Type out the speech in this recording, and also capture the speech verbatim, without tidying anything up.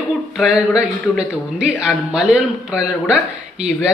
Telugu trailer కూడా యూట్యూబ్లో అయితే ఉంది. అండ్ మలయాళం ట్రైలర్ కూడా ఈ.